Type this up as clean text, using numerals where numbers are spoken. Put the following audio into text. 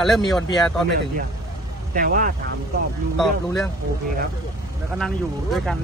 เริ่มมีอ่อนเพลียตอนไปถึง แต่ว่าถามตอบรู้ ตอบรู้เรื่อง โอเคครับ แล้วก็นั่งอยู่ด้วยกัน